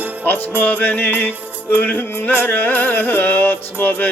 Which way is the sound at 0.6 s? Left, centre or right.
Left.